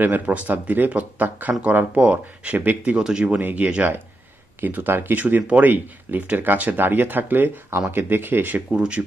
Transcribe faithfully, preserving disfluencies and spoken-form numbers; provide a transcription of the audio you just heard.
প্রেমের প্রস্তাব দিলে প্রত্যাখ্যান করার পর সে ব্যক্তিগত জীবনে এগিয়ে যায়, কিন্তু তার কিছুদিন পরেই লিফটের কাছে দাঁড়িয়ে থাকলে আমাকে দেখে সে কুরুচি।